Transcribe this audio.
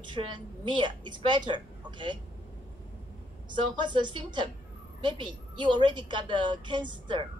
Natremia, it's better, okay? So what's the symptom? Maybe you already got the cancer.